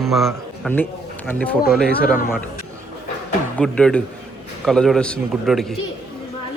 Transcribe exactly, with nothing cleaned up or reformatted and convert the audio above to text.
అన్ని అన్ని ఫోటోలు వేసారు అనమాట. గుడ్డోడు కళ్ళజోడేస్తుంది గుడ్డోడికి.